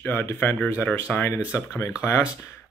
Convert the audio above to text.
defenders that are signed in this upcoming class.